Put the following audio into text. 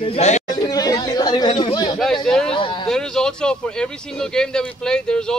Guys, there is also for every single game that we play, there is also.